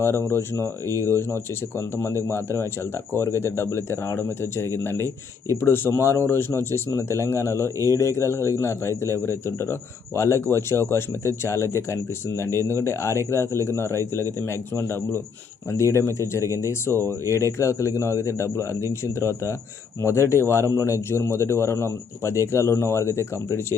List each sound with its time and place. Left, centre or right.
0.0 s speech: left